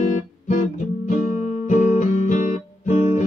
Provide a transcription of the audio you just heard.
(no speech)